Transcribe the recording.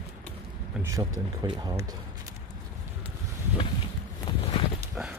And shoved in quite hard.